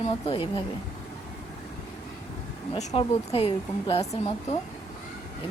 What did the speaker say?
মতো এভাবে আমরা শরবত খাই ওরকম গ্লাসের মতো।